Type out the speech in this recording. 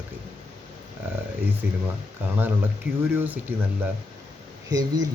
ഈ സിനിമ കാണാനുള്ള ക്യൂരിയോസിറ്റി നല്ല ഹെവി.